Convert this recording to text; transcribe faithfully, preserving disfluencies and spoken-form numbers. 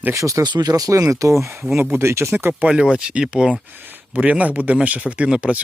Якщо стресують рослини, то воно буде і часник опалювати, і по бур'янах буде менш ефективно працювати.